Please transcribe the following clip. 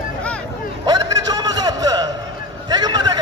Hadi chopamiz otni. Teginma.